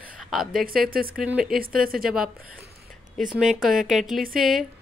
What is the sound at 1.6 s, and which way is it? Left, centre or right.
Speech, right.